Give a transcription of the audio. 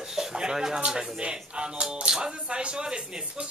やり方はですね、まず最初はですね、少し。